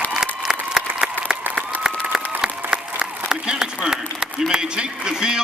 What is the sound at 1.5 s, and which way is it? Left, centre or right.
Applause, right.